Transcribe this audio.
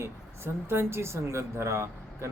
संतांची संगत धरा.